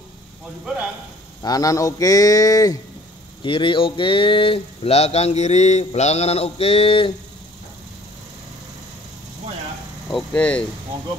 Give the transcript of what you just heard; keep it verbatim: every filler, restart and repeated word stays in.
Mau barang. Kanan oke, kiri oke, belakang kiri, belakang kanan oke. Semuanya. Oke. Monggo.